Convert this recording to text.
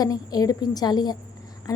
ఏడిపించాలి. అని.